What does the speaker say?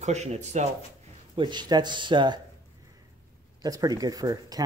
Cushion itself, which that's pretty good for